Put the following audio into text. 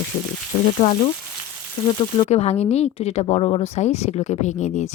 বসিয়ে দিয়েছি। ছোটো ছোটো আলু, ছোটো ছোটোগুলোকে ভাঙিনি, একটু যেটা বড় বড় সাইজ সেগুলোকে ভেঙে দিয়েছি।